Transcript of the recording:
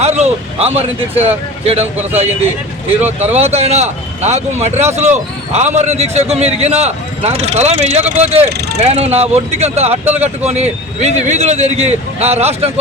సార్లు ఆమరణ దీక్ష చేయడం కొనసాగింది. ఈరోజు తర్వాత అయినా నాకు మద్రాసులో ఆమరణ దీక్షకు మీరిగిన నాకు స్థలం ఇవ్వకపోతే నేను నా ఒంటికంతా అట్టలు కట్టుకొని వీధి వీధులు తిరిగి నా రాష్ట్రం.